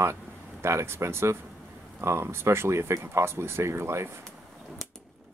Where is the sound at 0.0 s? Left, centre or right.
Right.